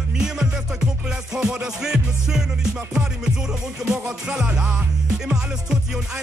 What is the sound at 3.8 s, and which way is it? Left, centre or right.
Music, centre.